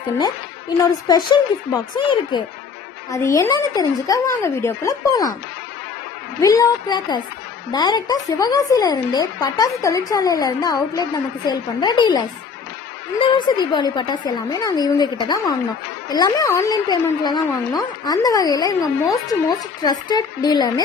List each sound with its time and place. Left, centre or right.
1.0 s speech: centre
6.4 s speech: centre